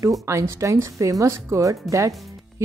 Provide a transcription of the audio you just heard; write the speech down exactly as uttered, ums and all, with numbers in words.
To Einstein's famous quote that